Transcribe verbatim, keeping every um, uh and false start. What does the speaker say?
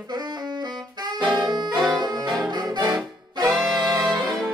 (no speech)